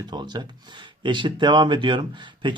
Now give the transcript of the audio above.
Olacak. Eşit devam ediyorum. Peki.